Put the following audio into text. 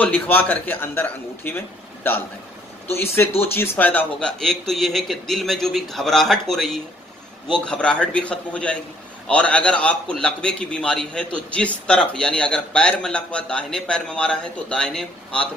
लिखवा करके अंदर अंगूठी में डाल दें। तो इससे दो चीज फायदा होगा। एक तो ये है कि दिल में जो भी घबराहट हो रही है वो घबराहट भी खत्म हो जाएगी। और अगर आपको लकवे की बीमारी है तो जिस तरफ, यानी अगर पैर में लकवा दाहिने पैर में मारा है तो दाहिने हाथ।